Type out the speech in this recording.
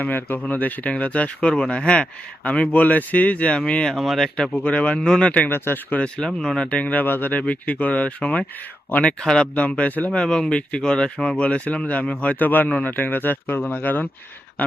আমি আর কখনো দেশি ট্যাংরা চাষ করব না। হ্যাঁ, আমি বলেছি যে আমি আমার একটা পুকুরে এবার নোনা ট্যাংরা চাষ করেছিলাম। নোনা ট্যাংরা বাজারে বিক্রি করার সময় অনেক খারাপ দাম পেয়েছিলাম এবং বিক্রি করার সময় বলেছিলাম যে আমি হয়তো বা নোনা ট্যাংরা চাষ করব না, কারণ।